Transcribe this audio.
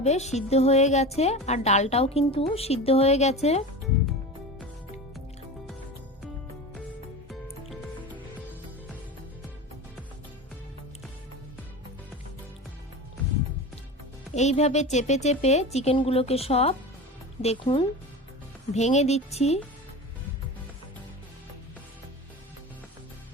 সিদ্ধ হয়ে গেছে আর ডালটাও কিন্তু সিদ্ধ হয়ে গেছে। এইভাবে চেপে চেপে চিকেনগুলোকে সব দেখুন ভেঙে দিচ্ছি।